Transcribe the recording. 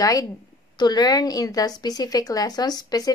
Guide to learn in the specific lessons.